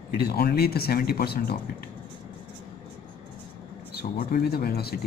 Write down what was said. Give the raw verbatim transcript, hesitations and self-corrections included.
It is only the seventy percent of it. So what will be the velocity?